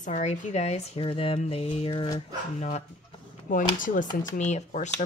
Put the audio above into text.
Sorry if you guys hear them. They are not going to listen to me. Of course, they're